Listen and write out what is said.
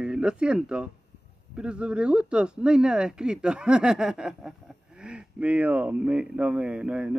Lo siento, pero sobre gustos no hay nada escrito. No